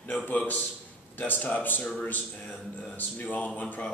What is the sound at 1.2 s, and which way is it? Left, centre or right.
Speech, left.